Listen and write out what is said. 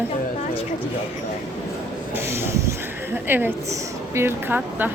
Evet, bir kat daha.